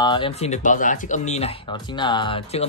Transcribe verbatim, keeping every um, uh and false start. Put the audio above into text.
À, em xin được báo giá chiếc âm ly này, đó chính là chiếc âm.